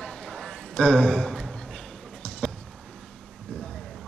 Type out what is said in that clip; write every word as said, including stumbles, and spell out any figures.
Eh.